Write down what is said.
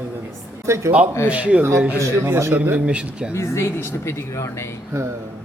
Tek o. 60 yıl yaşadı. 60 yıl Normal yaşadı. 20-25 yıllık yani. Bizdeydi işte pedigree örneği. He.